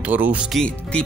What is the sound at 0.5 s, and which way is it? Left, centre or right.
Speech, centre.